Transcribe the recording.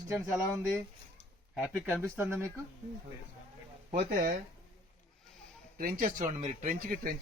Distance ఎలా ఉంది? Happy కనిపిస్తుందా మీకు? పోతే ట్రెంచెస్ చూడండి మీరు, ట్రెంచ్కి ట్రెంచ్.